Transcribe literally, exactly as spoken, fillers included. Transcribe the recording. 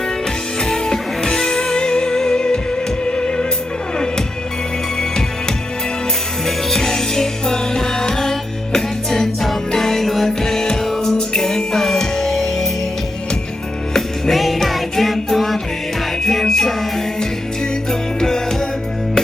ไม่เคยคิดว่ารักมันจะจบได้รวดเร็วเกินไป ไม่ได้เตรียมตัวไม่ได้เตรียมใจ ที่ต้องรัก